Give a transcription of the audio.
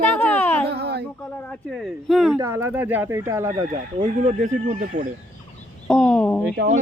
হয়। অন্য কালার আছে, ওইটা আলাদা জাত, এটা আলাদা জাত, ওইগুলো দেশির মধ্যে পড়ে। ও। এটা।